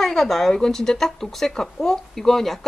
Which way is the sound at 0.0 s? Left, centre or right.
Centre.